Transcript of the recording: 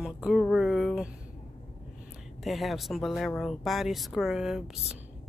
Guru. They have some Bolero body scrubs.